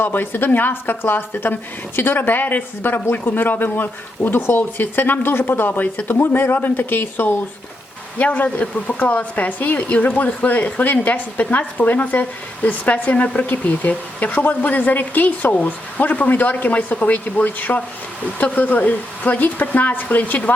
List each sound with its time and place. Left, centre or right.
0.0 s speech: left
8.2 s speech: left